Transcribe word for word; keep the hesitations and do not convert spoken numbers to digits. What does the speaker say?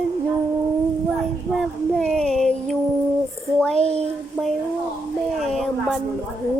อยู่ไว้ว่าแม่อยู่ควยไม่ว่าแม่มันหู